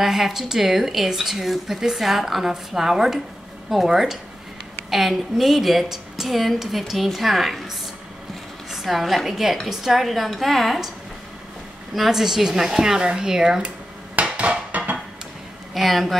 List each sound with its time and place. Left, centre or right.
0.0 s a woman's voice: centre
11.9 s speech: centre
14.1 s music: right
15.7 s speech: centre